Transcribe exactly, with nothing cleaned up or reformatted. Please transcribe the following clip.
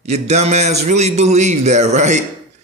Your dumbass really believe that, right?